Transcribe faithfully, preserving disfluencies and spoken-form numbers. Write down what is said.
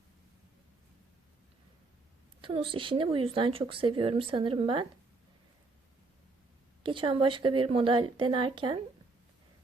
Tunus işini bu yüzden çok seviyorum sanırım ben. Geçen başka bir model denerken.